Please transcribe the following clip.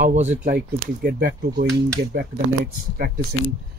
How was it like to get back to the nets, practicing?